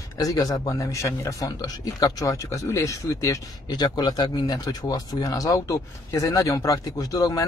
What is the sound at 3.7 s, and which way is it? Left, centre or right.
Speech, left.